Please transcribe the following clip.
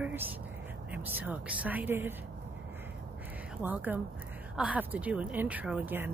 I'm so excited. Welcome. I'll have to do an intro again.